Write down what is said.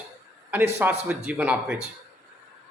અને શાશ્વત જીવન આપે છે.